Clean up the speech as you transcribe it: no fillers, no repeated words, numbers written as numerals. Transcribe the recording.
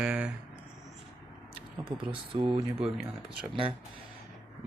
No po prostu nie były mi one potrzebne.